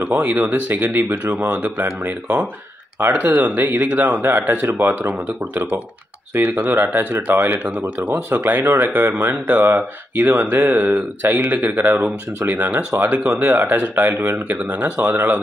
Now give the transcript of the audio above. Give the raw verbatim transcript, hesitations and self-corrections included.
இருக்கும். இது வந்து செகண்டரி பெட்ரூமாக வந்து பிளான் பண்ணியிருக்கோம். அடுத்தது வந்து இதுக்கு தான் வந்து அட்டாச்சு பாத்ரூம் வந்து கொடுத்துருக்கோம். ஸோ இதுக்கு வந்து ஒரு அட்டாச்சு டாய்லெட் வந்து கொடுத்துருக்கோம். ஸோ கிளைண்டோட ரெக்குயர்மெண்ட் இது வந்து சைல்டுக்கு இருக்கிற ரூம்ஸ்னு சொல்லியிருந்தாங்க. ஸோ அதுக்கு வந்து அட்டாச்சு டாய்லெட் வேணும்னு கேட்டிருந்தாங்க. ஸோ அதனால் வந்து.